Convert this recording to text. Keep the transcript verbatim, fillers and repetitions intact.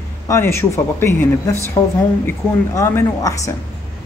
أنا أشوف ابقيهن بنفس حوضهم يكون امن وأحسن.